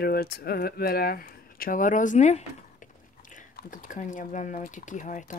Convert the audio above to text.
Sikerült vele csavarozni. Hát, hogy könnyebb lenne, hogyha kihajtanám.